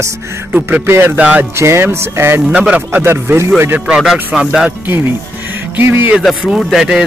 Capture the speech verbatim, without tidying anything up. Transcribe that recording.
To prepare the jams and number of other value-added products from the kiwi. Kiwi is the fruit that is